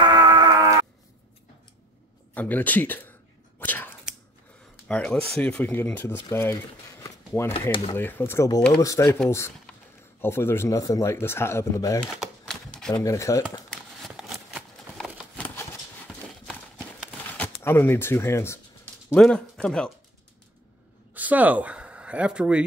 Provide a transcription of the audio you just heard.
I'm gonna cheat. Watch out. All right, let's see if we can get into this bag one-handedly. Let's go below the staples. Hopefully there's nothing like this high up in the bag that I'm gonna cut. I'm gonna need two hands. Luna, come help. So, after we